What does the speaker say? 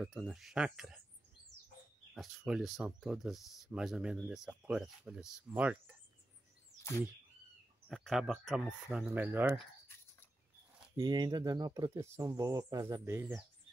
Eu estou na chácara, as folhas são todas mais ou menos dessa cor, as folhas mortas, e acaba camuflando melhor e ainda dando uma proteção boa para as abelhas.